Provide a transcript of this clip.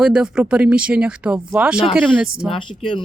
Видав про переміщення хто? Ваше керівництво? Наше керівництво.